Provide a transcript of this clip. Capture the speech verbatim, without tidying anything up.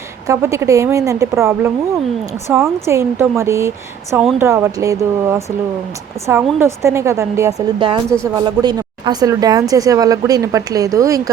కాకపోతే ఇక్కడ ఏమైందంటే ప్రాబ్లము, సాంగ్స్ ఏంటో మరి సౌండ్ రావట్లేదు. అసలు సౌండ్ వస్తేనే కదండి అసలు డ్యాన్స్ చేసే వాళ్ళకు కూడా అసలు డ్యాన్స్ చేసే వాళ్ళకు కూడా వినపట్లేదు. ఇంకా.